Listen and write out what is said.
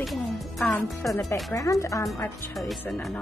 We're going to fill in the background. I've chosen a